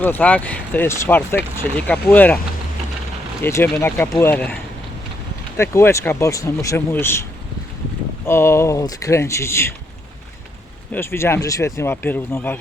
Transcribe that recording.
No tak, to jest czwartek, czyli capoeira. Jedziemy na capoeirę. Te kółeczka boczne muszę mu już odkręcić. Już widziałem, że świetnie łapie równowagę.